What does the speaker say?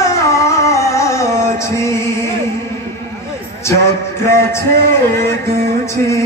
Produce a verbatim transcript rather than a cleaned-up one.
ଅଛି ଚକ୍ର ଛେଦୁଛି।